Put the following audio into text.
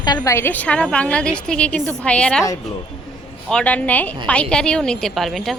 ঢাকার বাইরে সারা বাংলাদেশ থেকে কিন্তু ভাইয়ারা অর্ডার নেয়, পাইকারিও নিতে পারবেন। এটা।